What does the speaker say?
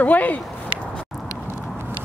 Wait!